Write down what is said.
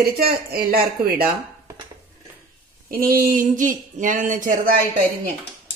എല്ലാവർക്കും ഇടാം. ഇനി ഈ ഇഞ്ചി ഞാനൊന്ന് ചെറുതായിട്ട് അരിഞ്ഞ്.